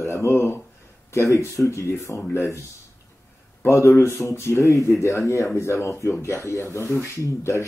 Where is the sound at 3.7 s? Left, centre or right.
Left.